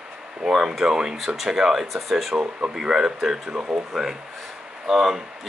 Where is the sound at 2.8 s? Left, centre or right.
Centre.